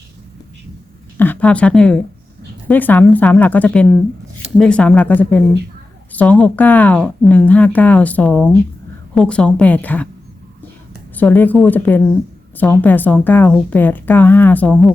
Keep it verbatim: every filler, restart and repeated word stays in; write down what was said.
อ่ะภาพชัดไหมเอ่ย เลขสามสามหลักก็จะเป็น เลขสามหลักก็จะเป็น สองหกเก้าหนึ่งห้าเก้าสองหกสองแปดค่ะ ส่วนเลขคู่จะเป็นสองแปดสองเก้าหกแปดเก้าห้าสองหก